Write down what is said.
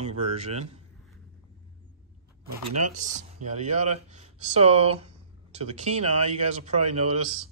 Version. Monkey nuts, yada yada. So, to the keen eye, you guys will probably notice.